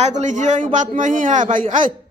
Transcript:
तो लीजिए, ये बात नहीं है भाई।